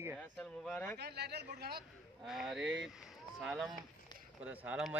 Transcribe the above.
সাল মুবারক। আর এই সালাম সালাম।